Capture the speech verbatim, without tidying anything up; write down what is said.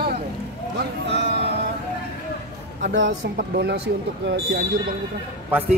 Bang, uh, ada sempat donasi untuk ke Cianjur, Bang Putra? Pasti.